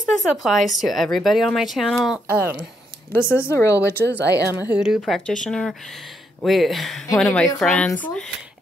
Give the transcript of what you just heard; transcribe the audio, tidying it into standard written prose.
This applies to everybody on my channel. This is The Real Witchez. I am a hoodoo practitioner. One of my friends.